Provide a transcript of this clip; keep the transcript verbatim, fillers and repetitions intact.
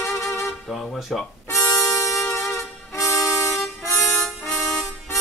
Então, assim, ó.